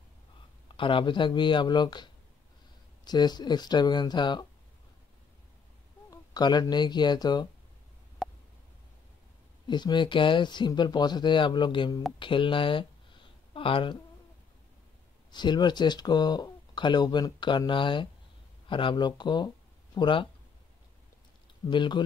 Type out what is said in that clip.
और अभी तक भी आप लोग chess extravaganza collect नहीं किया है तो इसमें क्या है, सिंपल प्रोसेस है, आप लोग गेम खेलना है और सिल्वर चेस्ट को खाली ओपन करना है और आप लोग को पूरा बिल्कुल।